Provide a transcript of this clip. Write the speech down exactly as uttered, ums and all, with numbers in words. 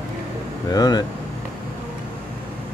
They own it.